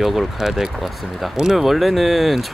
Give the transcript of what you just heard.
역으로 가야 될 것 같습니다. 오늘 원래는